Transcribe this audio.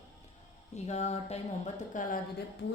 ಈಗ ಟೈಮ್ 9:15 ಆಗಿದೆ.